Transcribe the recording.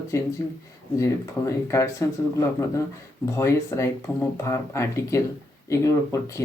Changing যে correct সেন্টেন্সগুলো আপনাদের voice, right form of verb, article এগুলোর উপর।